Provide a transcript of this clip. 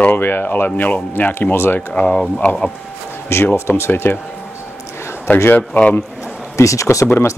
Strojově, ale mělo nějaký mozek a žilo v tom světě. Takže PC se budeme